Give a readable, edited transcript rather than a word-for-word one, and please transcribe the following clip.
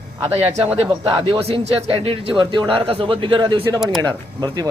आता याच्यामध्ये फक्त आदिवासींच्याच कॅन्डिडेटची भरती होणार का सोबत बिगर आदिवासींना पण घेणार भरतीमध्ये?